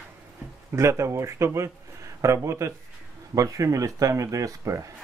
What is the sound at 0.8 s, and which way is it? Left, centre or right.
Speech, right.